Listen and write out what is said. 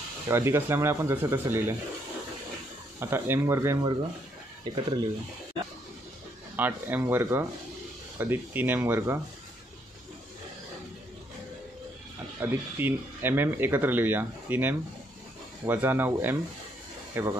हे अधिक असल्यामुळे आपण जसं तसं लिहिलं आहे. आता एम वर्ग एम वर्ग एकत्र लिहूया. 8m वर्ग अधिक 3m वर्ग अधिक 3mm एकत्र लिहूया. 3m वजा 9m. हे बघा.